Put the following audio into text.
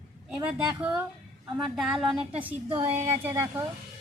এবার দেখো আমার ডাল অনেকটা সিদ্ধ হয়ে গেছে। দেখো।